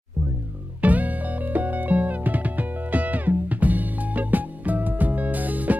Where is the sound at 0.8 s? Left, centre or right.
Right.